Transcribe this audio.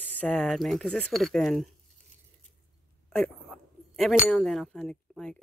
Sad, man, because this would have been, like, every now and then I'll find, like,